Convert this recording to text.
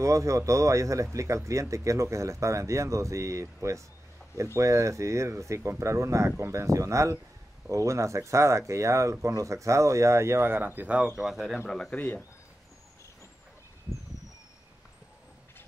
Negocio, todo ahí se le explica al cliente qué es lo que se le está vendiendo, si pues él puede decidir si comprar una convencional o una sexada, que ya con lo sexado ya lleva garantizado que va a ser hembra la cría.